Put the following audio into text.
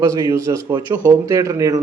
గా యూజ్ చేసుకోవచ్చు. Home theatre need.